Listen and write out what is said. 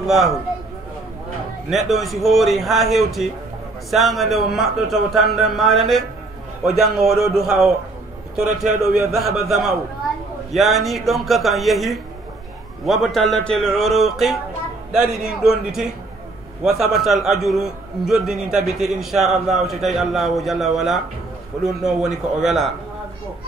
Allahu. Neɗɗo on si hoori haa hewti saanga nde o maɗɗoto tandarmaare nde, o jannga oo ɗoo duhaa o toreteeɗo wi'a dhahaba dhama'u, yaani ɗonka kan yehi, wabtallatil uruqi, ɗaɗi ɗin ɗonɗiti, wa sabatal ajru, njoddi ndin tabiti, inchallahu, si tawi Allahu jalla wala ko ɗum ɗon woni ko o welaa.